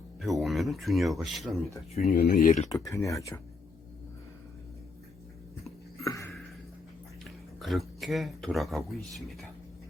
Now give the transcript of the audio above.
앞에 오면은 주니어가 싫어합니다. 주니어는 얘를 또 편애하죠. 그렇게 돌아가고 있습니다.